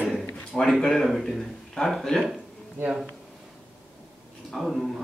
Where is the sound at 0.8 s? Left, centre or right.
Centre.